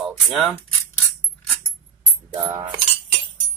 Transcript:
Bautnya dan.